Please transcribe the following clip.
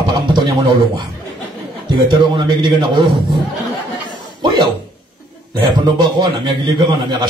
Pakambeto niyan ko na olong ka. Tig a tero ko na miyagiligan ako. Oyaw. Na aya pn o ba ko na miyagiligan ka na